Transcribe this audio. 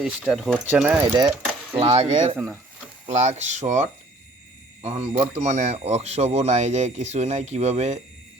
Start হচ্ছে না, এটা প্লাগের না, প্লাগ শর্ট। এখন বর্তমানে ওয়ার্কশপও নাই, যে কিছু নাই, কিভাবে।